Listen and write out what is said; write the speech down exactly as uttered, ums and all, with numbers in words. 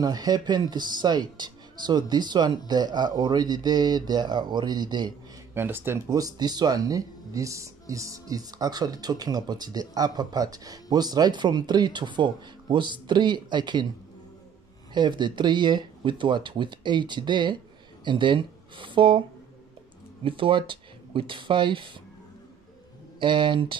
Now happen this side. So this one, they are already there, they are already there. You understand? Because this one, this is, is actually talking about the upper part. Because right from three to four, because three, I can have the three here with what? With eight there, and then four with what? With five, and